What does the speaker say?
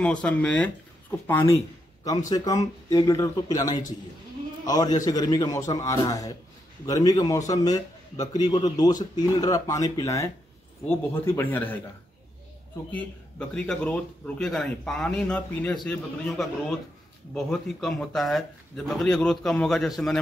मौसम में उसको पानी कम से कम 1 लीटर तो पिलाना ही चाहिए। और जैसे गर्मी का मौसम आ रहा है, गर्मी के मौसम में बकरी को तो 2 से 3 लीटर आप पानी पिलाएं, वो बहुत ही बढ़िया रहेगा, क्योंकि बकरी का ग्रोथ रुकेगा नहीं। पानी न पीने से बकरियों का ग्रोथ बहुत ही कम होता है। जब बकरी का ग्रोथ कम होगा, जैसे मैंने।